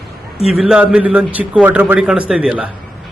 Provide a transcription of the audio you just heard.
ಈ ವಿಲ್ಲಾ ಆದ್ಮೇಲೆ ಇಲ್ಲೊಂದು ಚಿಕ್ಕ ವಾಟರ್ ಬಾಡಿ ಕಾಣಿಸ್ತಾ ಇದೆಯಲ್ಲ.